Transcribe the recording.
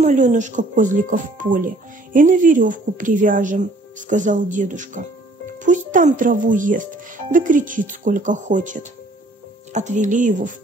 Аленушка, козлика в поле и на веревку привяжем, сказал дедушка. Пусть там траву ест, да кричит сколько хочет. Отвели его в